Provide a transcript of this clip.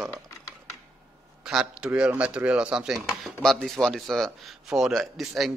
cut drill material or something, but this one is for this.